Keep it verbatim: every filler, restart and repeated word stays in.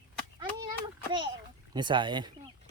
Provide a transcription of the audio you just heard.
อันนี้นะมันแกง นิสัย